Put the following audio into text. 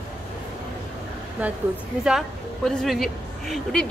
Not good. Misa, what is review?